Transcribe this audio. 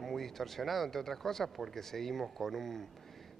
Muy distorsionado, entre otras cosas, porque seguimos con un